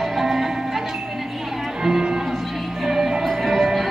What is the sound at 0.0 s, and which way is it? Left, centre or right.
Music, centre.